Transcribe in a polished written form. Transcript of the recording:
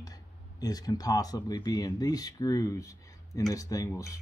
as can possibly be. And these screws in this thing will